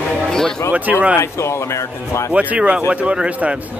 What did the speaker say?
What's he run? High school All-Americans last year. What's he run? What are his times?